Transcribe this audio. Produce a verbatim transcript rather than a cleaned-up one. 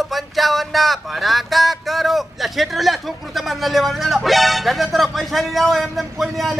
પંચાવન ના ભડાકા કરો. લે શેઠ, લે છોકરું તમારે ન લેવાનું. હેલો, ઘરે તારો પૈસા લઈને આવો, એમને એમ કોઈ નહીં આલે.